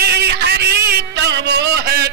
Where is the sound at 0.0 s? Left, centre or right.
Right.